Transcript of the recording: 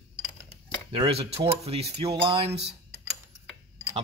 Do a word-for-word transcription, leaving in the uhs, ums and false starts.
There is a torque for these fuel lines. I'm